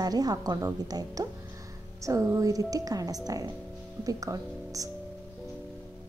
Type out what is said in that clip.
ಸ್ಯಾರಿ ಹಾಕ್ಕೊಂಡು ಹೋಗಿದ್ದಾಯಿತು. ಸೊ ಈ ರೀತಿ ಕಾಣಿಸ್ತಾ ಇದೆ ಪಿಕಾಕ್ಸ್.